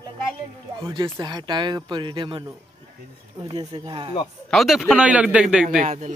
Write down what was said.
हो जैसे हटावे के पड़ी रे मनु, हो जैसे घा। आओ देख फनाई लग, देख देख देख।